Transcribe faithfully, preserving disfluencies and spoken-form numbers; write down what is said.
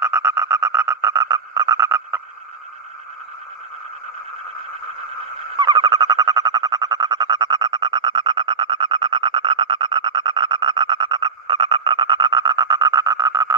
(no speech)